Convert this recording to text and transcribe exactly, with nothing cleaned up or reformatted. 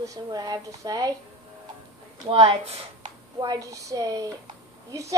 Listen to what I have to say. What? Why'd you say... You said.